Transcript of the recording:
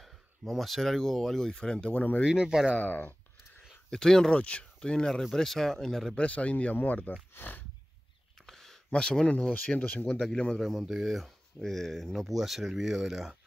Vamos a hacer algo diferente. Bueno, me vine para... Estoy en Rocha, estoy en la represa India Muerta. Más o menos unos 250 kilómetros de Montevideo. No pude hacer el video de la...